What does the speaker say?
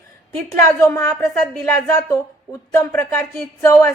तिथला जो महाप्रसाद दिला जातो, उत्तम प्रकारची चव.